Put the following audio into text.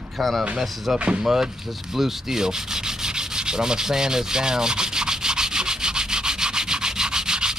Kind of messes up your mud. This is blue steel. But I'm gonna sand this down.